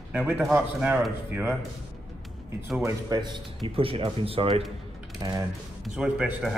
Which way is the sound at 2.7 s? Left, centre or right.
Centre.